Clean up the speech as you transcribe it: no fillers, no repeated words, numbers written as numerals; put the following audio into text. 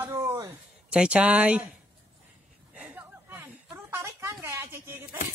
Cai-cai. Perlu tarikan kayak Cece gitu.